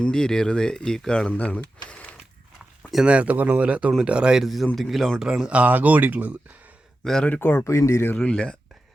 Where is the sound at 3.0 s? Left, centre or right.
Right.